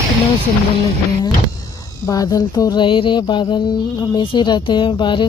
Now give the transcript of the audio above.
कितना सुंदर लग रहा है। बादल तो रह रहे, बादल हमेशा ही रहते हैं, बारिश।